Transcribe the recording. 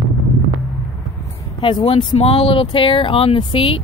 Has one small little tear on the seat.